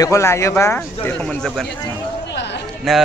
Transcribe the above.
बेखौ लायोबा बेखौ मोनजोबगोन।